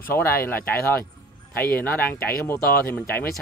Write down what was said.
Số đây là chạy thôi. Thay vì nó đang chạy cái motor thì mình chạy máy.